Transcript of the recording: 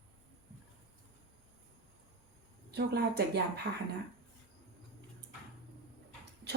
โชคลาภจากยานพาหนะ